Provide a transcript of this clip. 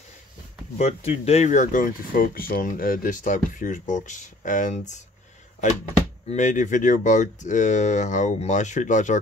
But today we are going to focus on this type of fuse box, and I made a video about how my streetlights are.